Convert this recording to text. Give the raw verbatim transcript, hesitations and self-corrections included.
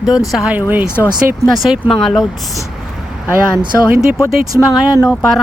Doon sa highway. So safe na safe, mga lods. Ayan. So hindi po dates mga yan, no? Parang